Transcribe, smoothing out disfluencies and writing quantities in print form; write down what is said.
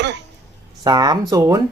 30